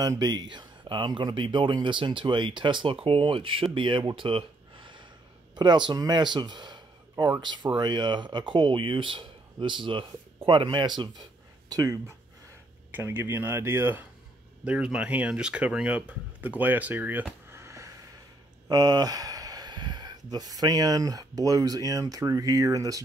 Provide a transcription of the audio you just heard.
9B. I'm going to be building this into a Tesla coil. It should be able to put out some massive arcs for a coil use. This is a quite a massive tube. Kind of give you an idea. There's my hand just covering up the glass area. The fan blows in through here, and this